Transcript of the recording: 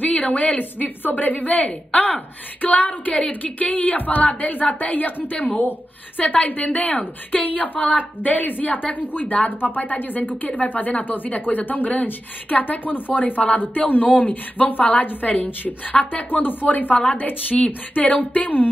Viram eles sobreviverem? Ah, claro, querido, que quem ia falar deles até ia com temor. Você tá entendendo? Quem ia falar deles ia até com cuidado. Papai tá dizendo que o que ele vai fazer na tua vida é coisa tão grande que até quando forem falar do teu nome, vão falar diferente. Até quando forem falar de ti, terão temor.